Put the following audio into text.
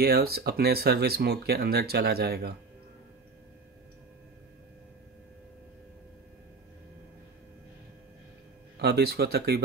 ये अपने service mode के अंदर चला जाएगा। अब इसको तकरीबन।